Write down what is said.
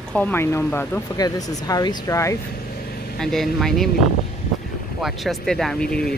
Call my number. Don't forget, this is Harris Drive, and then my name is, who are trusted and really.